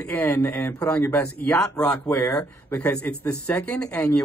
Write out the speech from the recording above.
In and put on your best yacht rock wear because it's the second annual.